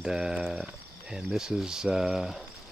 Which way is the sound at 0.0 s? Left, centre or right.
Centre.